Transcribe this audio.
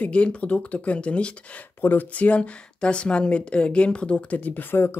Genprodukte könnte nicht produzieren, dass man mit Genprodukten die Bevölkerung